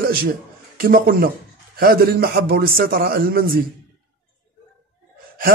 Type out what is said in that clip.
الأشياء. كما قلنا هذا للمحبة وللسيطرة على المنزل.